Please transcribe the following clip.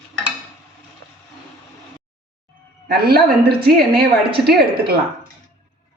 நல்லா வெந்துருச்சு. எண்ணெயை வடிச்சிட்டு எடுத்துக்கலாம்.